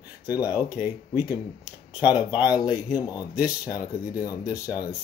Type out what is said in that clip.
So you're like, okay, we can try to violate him on this channel because he did on this channel.